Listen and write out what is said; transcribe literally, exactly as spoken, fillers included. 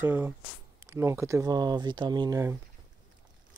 Să luăm câteva vitamine.